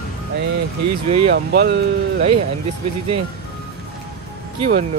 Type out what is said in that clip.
अनि he is very humble है। अनि त्यसपछि चाहिँ के भन्नु।